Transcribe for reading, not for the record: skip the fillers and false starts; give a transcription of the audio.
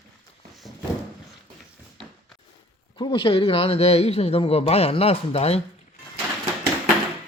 굵은 씨가 이렇게 나왔는데 20cm 넘은 거 많이 안 나왔습니다.